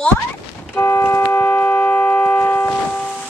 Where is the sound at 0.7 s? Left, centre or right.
Left.